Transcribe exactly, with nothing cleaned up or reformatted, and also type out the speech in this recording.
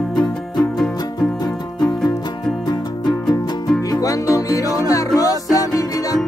Y cuando miro una rosa, mi vida.